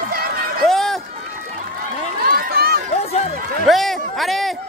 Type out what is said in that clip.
ओ ए अरे।